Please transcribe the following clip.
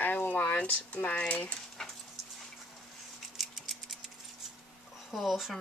I want my hole from